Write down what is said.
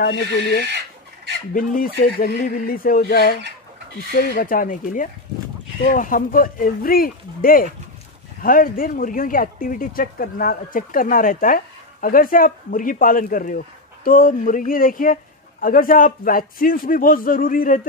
बचाने के लिए, बिल्ली से, जंगली बिल्ली से हो जाए, इससे भी बचाने के लिए, तो हमको एवरी डे, हर दिन मुर्गियों की एक्टिविटी चेक करना रहता है। अगर से आप मुर्गी पालन कर रहे हो तो मुर्गी देखिए, अगर से आप वैक्सीन्स भी बहुत ज़रूरी रहते।